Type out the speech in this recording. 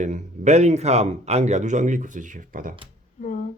Bellingham, Anglia, dużo Anglików co dzisiaj wpada. No.